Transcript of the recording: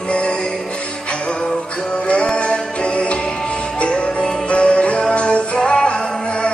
How could it be any better than?